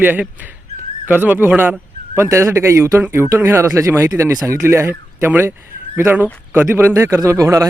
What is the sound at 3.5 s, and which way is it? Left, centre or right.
Speech, right.